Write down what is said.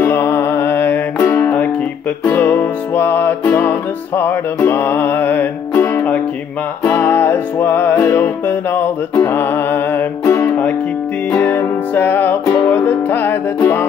Line. I keep a close watch on this heart of mine. I keep my eyes wide open all the time. I keep the ends out for the tie that binds.